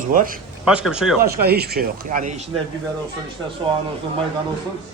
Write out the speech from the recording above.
Var. Başka bir şey yok. Başka hiçbir şey yok. Yani içinde biber olsun, işte soğan olsun, maydanoz olsun.